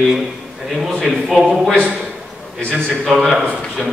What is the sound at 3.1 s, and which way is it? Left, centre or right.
Speech, centre.